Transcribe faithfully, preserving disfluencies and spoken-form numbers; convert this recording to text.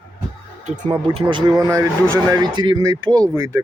Тут, мабуть, можливо, навіть дуже навіть рівний пол вийде.